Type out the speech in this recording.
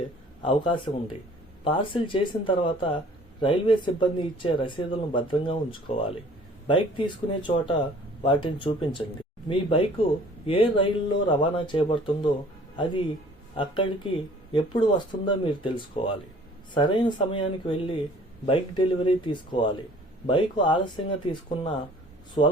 అవకాశం ఉంది. పార్సిల్ చేసిన తర్వాత రైల్వే సిబ్బంది ఇచ్చే రసీదులను భద్రంగా ఉంచుకోవాలి. బైక్ తీసుకునే చోట వాటిని చూపించండి. మీ బైకు ఏ రైలులో రవాణా చేయబడుతుందో, అది అక్కడికి ఎప్పుడు వస్తుందో మీరు తెలుసుకోవాలి. సరైన సమయానికి వెళ్ళి బైక్ డెలివరీ తీసుకోవాలి. బైకు ఆలస్యంగా తీసుకున్న స్వల్ప.